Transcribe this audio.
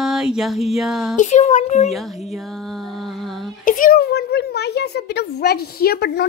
Yahya. If you're wondering, Yahya. If you're wondering why he has a bit of red here but not